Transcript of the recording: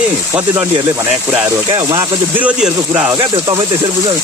प्रतिद्वन्दीहरूले भनेको कुराहरू हो क्या, उहाँको चाहिँ विरोधीहरूको कुरा हो क्या त्यो। तपाईँ त्यसरी बुझ्नु।